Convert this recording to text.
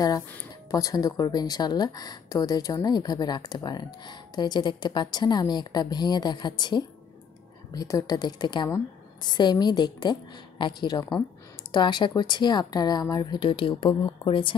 যারা পছন্দ করবে ইনশাল্লাহ, তো ওদের জন্য এভাবে রাখতে পারেন। তো এই যে দেখতে পাচ্ছেন, আমি একটা ভেঙে দেখাচ্ছি ভিতরটা দেখতে কেমন, সেমই দেখতে একই রকম। তো আশা করছি আপনারা আমার ভিডিওটি উপভোগ করেছেন।